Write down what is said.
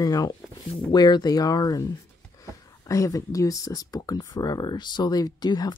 Figuring out where they are, and I haven't used this book in forever. So they do have